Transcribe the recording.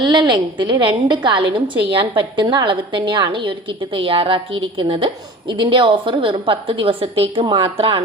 നല്ല ലെങ്ത്തിൽ രണ്ട് കാലിനും ചെയ്യാൻ പറ്റുന്ന അളവിൽ തന്നെയാണ് ഈ ഒരു കിറ്റ് തയ്യാറാക്കിയിരിക്കുന്നത്. ഇതിന്റെ ഓഫർ വെറും 10 ദിവസത്തേക്ക് മാത്രമാണ്.